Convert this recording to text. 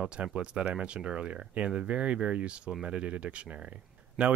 Templates that I mentioned earlier, and the very, very useful metadata dictionary. Now